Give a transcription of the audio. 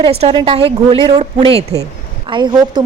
Restaurant आहे घोले road, Pune येथे. I hope.